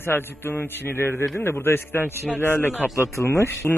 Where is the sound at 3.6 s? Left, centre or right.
Centre.